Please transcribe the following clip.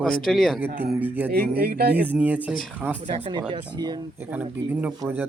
Australian? থেকে 3 বিঘা জমি lease নিয়েছে ঘাস চাষ করার জন্য। এখানে বিভিন্ন প্রজাতির।